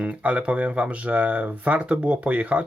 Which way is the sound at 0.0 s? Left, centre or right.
Right.